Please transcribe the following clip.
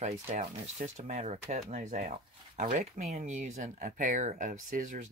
Traced out, and it's just a matter of cutting those out. I recommend using a pair of scissors.